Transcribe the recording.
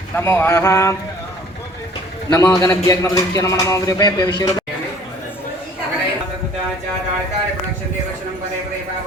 నమో ఆహా నమో గణభ్య గణపతిభ్య నమో నమో వృపేభ్య విశ్వరూప. పదే పదే.